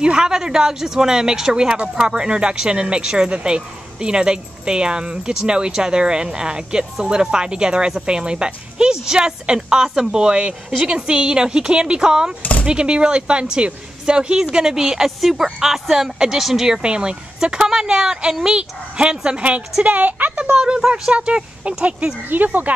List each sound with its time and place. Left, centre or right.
0.0 s a woman's voice: right
16.8 s a woman's voice: right
19.8 s a woman's voice: right
20.5 s a woman's voice: centre
22.3 s speech: right